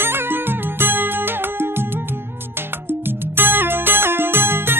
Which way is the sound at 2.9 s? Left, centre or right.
Right.